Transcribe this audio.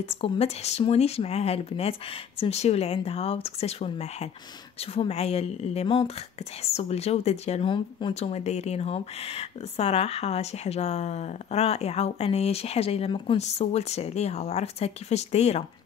بغيتكم ما تحشمونيش معاها البنات، تمشيو لعندها وتكتشفوا المحل. شوفوا معايا les montres، كتحسوا بالجودة ديالهم وأنتم دايرينهم، صراحة شي حاجة رائعة. وأنا شي حاجة الا ما كنتش سولت عليها وعرفتها كيفاش دايرة.